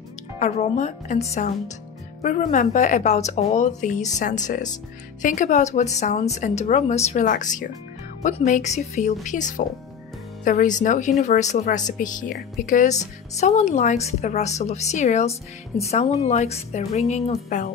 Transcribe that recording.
Aroma and sound. We remember about all these senses. Think about what sounds and aromas relax you, what makes you feel peaceful. There is no universal recipe here, because someone likes the rustle of cereals and someone likes the ringing of bells.